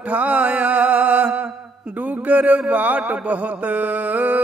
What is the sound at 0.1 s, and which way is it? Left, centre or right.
Mantra, right.